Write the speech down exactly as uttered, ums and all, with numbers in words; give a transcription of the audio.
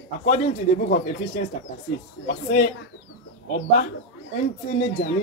According to the book of Ephesians chapter six, ɔse ɔba nti ne gya ne.